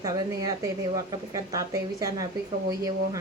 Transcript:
sāsane rate. Devakāyā abhikkantā, te vijānātha bhikkhavo. Ye vohaṃ